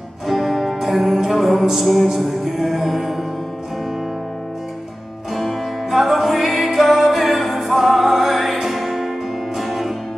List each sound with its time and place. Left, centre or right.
0.3 s music: centre
5.3 s music: centre
5.9 s music: centre